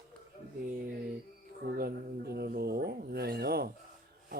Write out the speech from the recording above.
이게 구간 운전으로 인하여.